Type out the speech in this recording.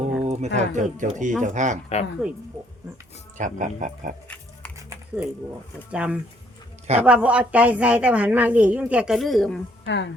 แม่เฒ่าเจ้าที่เจ้าทาง ครับ เคยบอกเนาะ ครับครับครับครับ เคยบอกประจำ ครับ แต่ว่าบ่เอาใจใส่แต่ว่าหันมากดียุ่งแต่ก็ลืม ค่ะ